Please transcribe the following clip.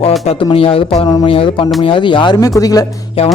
10 மணி ஆகுது, 11 மணி ஆகுது, 12 மணி ஆகுது, யாருமே குதிக்கல. எவனும்.